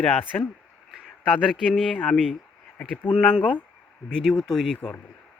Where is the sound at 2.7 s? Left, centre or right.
Centre.